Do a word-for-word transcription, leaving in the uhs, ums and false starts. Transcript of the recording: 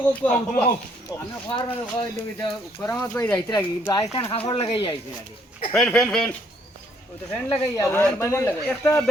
আমি খোয়ার মানে কইলো এটা করামত ভাই যাইতে লাগি, কিন্তু আইসতান কাপড় লাগাই আইছে নাকি? Fan fan fan. ও তো ফ্যান লাগাই। মানে একটা।